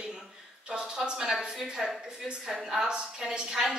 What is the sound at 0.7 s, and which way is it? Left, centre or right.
Speech, centre.